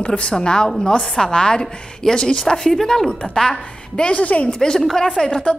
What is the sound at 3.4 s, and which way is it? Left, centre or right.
Speech, left.